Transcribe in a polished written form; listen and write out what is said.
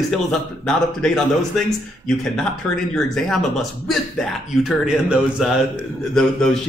Still is not up to date on those things. You cannot turn in your exam unless with that you turn in those.